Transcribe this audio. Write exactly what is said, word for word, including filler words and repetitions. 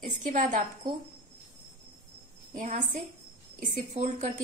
इसके बाद आपको यहाँ से इसे फोल्ड करके।